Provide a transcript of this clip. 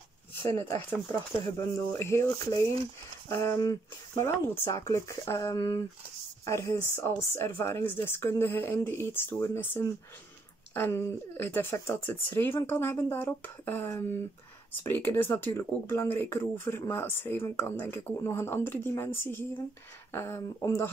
Ik vind het echt een prachtige bundel. Heel klein, maar wel noodzakelijk. Ergens als ervaringsdeskundige in de eetstoornissen. En het effect dat het schrijven kan hebben daarop. Spreken is natuurlijk ook belangrijk erover, maar schrijven kan denk ik ook nog een andere dimensie geven. Omdat